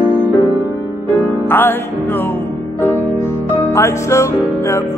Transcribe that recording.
I know I shall never.